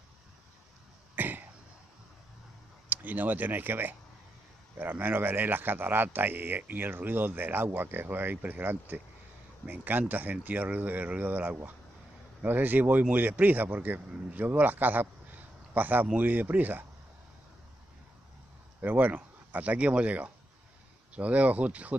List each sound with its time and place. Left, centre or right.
1.1 s cough: right
2.9 s a man's voice: right
18.8 s speech: right